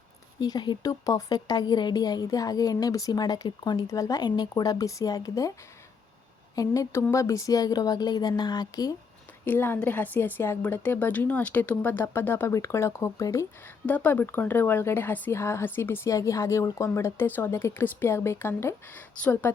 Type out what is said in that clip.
ಈಗ ಹಿಟ್ಟು ಪರ್ಫೆಕ್ಟಾಗಿ ರೆಡಿಯಾಗಿದೆ. ಹಾಗೆ ಎಣ್ಣೆ ಬಿಸಿ ಮಾಡೋಕ್ಕೆ ಇಟ್ಕೊಂಡಿದ್ವಲ್ವ, ಎಣ್ಣೆ ಕೂಡ ಬಿಸಿಯಾಗಿದೆ. ಎಣ್ಣೆ ತುಂಬ ಬಿಸಿಯಾಗಿರುವಾಗಲೇ ಇದನ್ನು ಹಾಕಿ, ಇಲ್ಲ ಅಂದರೆ ಹಸಿ ಹಸಿ ಆಗಿಬಿಡುತ್ತೆ. ಬಜ್ಜಿನೂ ಅಷ್ಟೇ ತುಂಬ ದಪ್ಪ ದಪ್ಪ ಬಿಟ್ಕೊಳ್ಳೋಕೆ ಹೋಗಬೇಡಿ. ದಪ್ಪ ಬಿಟ್ಕೊಂಡ್ರೆ ಒಳಗಡೆ ಹಸಿ ಹಸಿ ಬಿಸಿಯಾಗಿ ಹಾಗೆ ಉಳ್ಕೊಂಡ್ಬಿಡುತ್ತೆ. ಸೊ ಅದಕ್ಕೆ ಕ್ರಿಸ್ಪಿ ಆಗಬೇಕಂದ್ರೆ ಸ್ವಲ್ಪ.